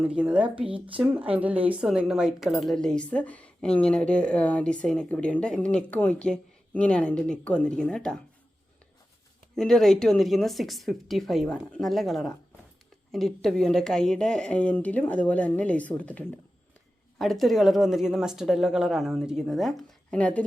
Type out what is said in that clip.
വന്നിരിക്കുന്നത്. പീച്ചും അതിന്റെ ലേസ് വന്നിരിക്കുന്നത് വൈറ്റ് കളറിലെ ലേസ്, ഇങ്ങനെ ഒരു ഡിസൈനൊക്കെ ഇവിടെയുണ്ട്. എന്റെ നെക്ക് നോക്കിയേ, ഇങ്ങനെയാണ് എന്റെ നെക്ക് വന്നിരിക്കുന്നത് കേട്ടോ. ഇതിന്റെ റേറ്റ് വന്നിരിക്കുന്നത് 655 ആണ്. നല്ല കളറാണ്. അതിന്റെ ഇട്ട വ്യൂ, എന്റെ കൈയുടെ എൻഡിലും അതുപോലെ തന്നെ ലേസ് കൊടുത്തിട്ടുണ്ട്. അടുത്തൊരു കളർ വന്നിരിക്കുന്നത് മസ്റ്റർഡ് യെല്ലോ കളറാണ് വന്നിരിക്കുന്നത്. അതിനകത്ത്.